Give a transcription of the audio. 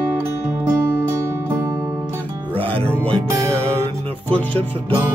Ride her white mare in the footsteps of dawn.